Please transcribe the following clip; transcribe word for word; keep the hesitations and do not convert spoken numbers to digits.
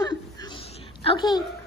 Okay.